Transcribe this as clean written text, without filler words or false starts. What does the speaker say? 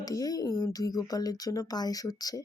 দিয়ে দুই গোপালের জন্য পায়েস হচ্ছে।